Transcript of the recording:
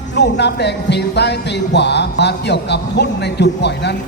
ลูกน้ำแดงเทซ้ายเทขวามาเกี่ยวกับทุ่นในจุดปล่อยนั้น